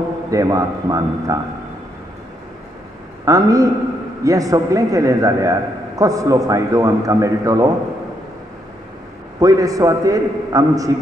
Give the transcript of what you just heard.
देवाक मानता. आमी हें सगळें केलें जाल्यार कसलो फायदो आमकां मेळटलो? पयले सुवातेर आमची.